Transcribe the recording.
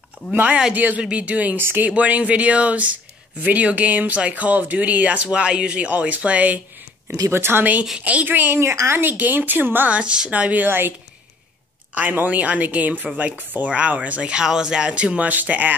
My ideas would be doing skateboarding videos, video games like Call of Duty. That's what I usually always play. And people tell me, Adrian, you're on the game too much. And I'd be like, I'm only on the game for like 4 hours. Like, how is that too much to ask?